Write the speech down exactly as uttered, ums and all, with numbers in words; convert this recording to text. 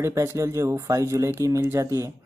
Patch level जो है वो फाइव जुलाई की मिल जाती है।